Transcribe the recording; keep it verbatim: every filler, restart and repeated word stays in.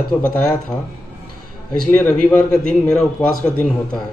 महत्व बताया था, इसलिए रविवार का दिन मेरा उपवास का दिन होता है।